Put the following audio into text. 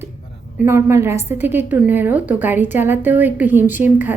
Normal রাস্তা থেকে একটু ন্যারো, তো গাড়ি চালাতেও একটু হিমশিম।